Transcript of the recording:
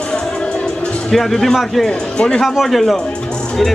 Κύριε Αντιδήμαρχε, πολύ χαμόγελο.